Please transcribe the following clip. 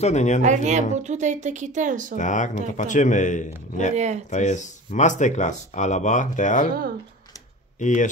Nie? No, Ale nie, bo tutaj taki ten są. Tak, no to patrzymy. Nie, to jest Masterclass Alaba, Real. I